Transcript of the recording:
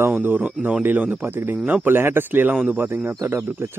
தான் வந்து வரும் இந்த வண்டியில் வந்து பார்த்துக்கிட்டிங்கன்னா. இப்போ லேட்டஸ்ட்லாம் வந்து பார்த்தீங்கன்னா தான் டபுள் கிளச்.